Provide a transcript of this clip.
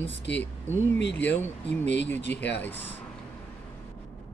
Que R$ 1,5 milhão.